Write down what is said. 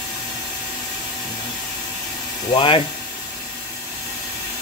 Why?